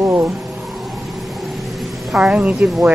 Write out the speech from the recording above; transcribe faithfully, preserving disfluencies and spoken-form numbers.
다행이지 뭐예요.